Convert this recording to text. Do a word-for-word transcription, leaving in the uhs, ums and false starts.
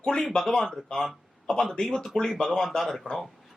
குள்ளேயும் பகவான் இருக்கான். அப்ப அந்த தெய்வத்துக்குள்ளேயும் பகவான் தான் இருக்கணும்.